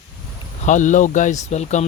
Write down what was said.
Hello guys, welcome.